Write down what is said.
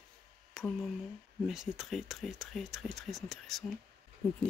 pour le moment, mais c'est très très très très très intéressant. Donc.